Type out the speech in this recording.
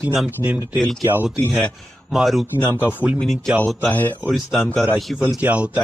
नाम की name detail क्या होती है, मारुति नाम का फुल मीनिंग क्या होता है और इस नाम का राशिफल क्या होता है।